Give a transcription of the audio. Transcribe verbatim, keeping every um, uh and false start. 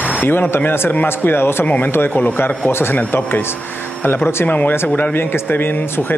Y bueno, también a ser más cuidadoso al momento de colocar cosas en el top case. A la próxima me voy a asegurar bien que esté bien sujeto.